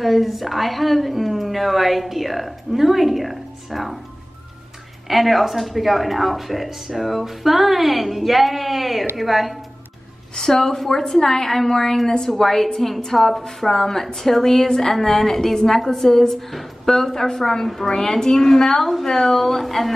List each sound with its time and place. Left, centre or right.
0.0 s speech: centre
5.0 s speech: centre
10.3 s a woman's voice: centre